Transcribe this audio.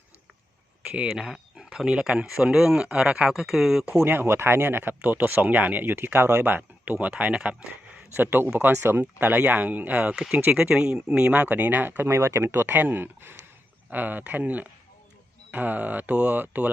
โอเคนะฮะเท่านี้แล้วกัน ส่วนเรื่องราคาก็คือคู่เนี้ยหัวท้ายเนี่ยนะครับตัวสองอย่างเนี่ยอยู่ที่ 900 บาท ตัวหัวท้ายนะครับ ส่วนตัวอุปกรณ์เสริมแต่ละอย่างก็จริงๆก็จะมีมากกว่านี้นะก็ไม่ว่าจะเป็นตัวแท่น ตัว